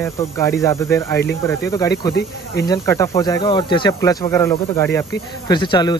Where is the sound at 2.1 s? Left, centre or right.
Left.